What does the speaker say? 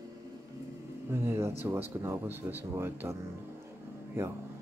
Wenn ihr dazu was Genaueres wissen wollt, dann ja.